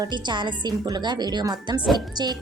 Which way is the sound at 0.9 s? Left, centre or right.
Right.